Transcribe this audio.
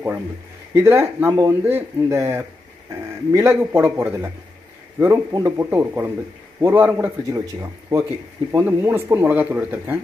குழம்பு. இதில் நம்ம வந்து இந்த மிளகு போட போகிறதில்ல, வெறும் பூண்டு போட்டு ஒரு குழம்பு. ஒரு வாரம் கூட ஃப்ரிட்ஜில் வச்சுக்கலாம். ஓகே, இப்போ வந்து 3 ஸ்பூன் மிளகாத்தூள் எடுத்திருக்கேன்.